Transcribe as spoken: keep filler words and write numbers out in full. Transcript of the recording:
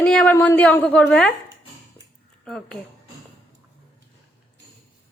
নিয়ে আবার মন দিয়ে অঙ্ক করবে, হ্যাঁ, ওকে।